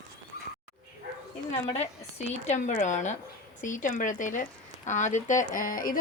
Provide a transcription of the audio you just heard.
ഇത് നമ്മുടെ sweet അമ്പഴമാണ്. Sweet അമ്പഴത്തിൽ ആദ്യത്തെ ഇത്.